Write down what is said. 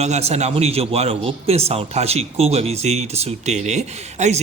ကစန္ဒာမုနိရုပ်ပွားတော်ကိုပင့်ဆောင်ထားရှိကိုးကွယ်ပြီးဇေဒီတဆူတည်တယ်။အဲ့